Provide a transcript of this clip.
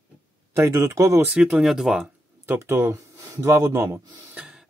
Та й додаткове освітлення 2. Тобто два в одному.